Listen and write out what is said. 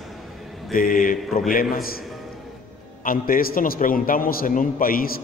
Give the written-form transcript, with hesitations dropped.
de problemas. Ante esto nos preguntamos en un país